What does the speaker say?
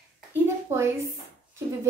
E depois que viver